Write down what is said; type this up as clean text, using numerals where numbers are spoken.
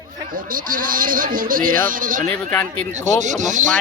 หกนักกีฬานะครับหกนัก นี่ครับ อันนี้เป็นการกินโค้กกับขนมปัง